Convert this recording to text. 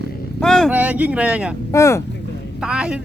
เออ แรงยิ่งแรงอ่ะ เออ ตาย